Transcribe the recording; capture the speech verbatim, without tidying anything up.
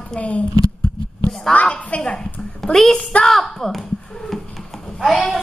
Play. Stop. Magic finger. Please stop! Ayun.